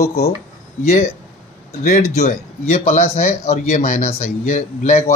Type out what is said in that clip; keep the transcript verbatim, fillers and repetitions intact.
को ये रेड जो है ये प्लस है और ये माइनस है, ये ब्लैक।